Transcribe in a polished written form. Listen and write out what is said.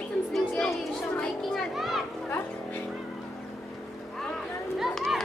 Huh?